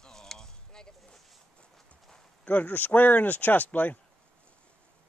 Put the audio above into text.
Can I get the Go square in his chest, Blaine.